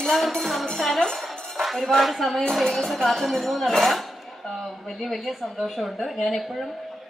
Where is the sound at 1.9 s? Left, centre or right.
Centre.